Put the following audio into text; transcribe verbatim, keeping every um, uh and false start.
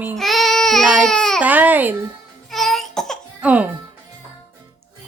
Lifestyle. Oh.